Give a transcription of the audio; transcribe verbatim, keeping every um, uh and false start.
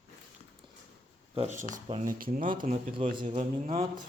Перша спальня кімната, на підлозі ламінат.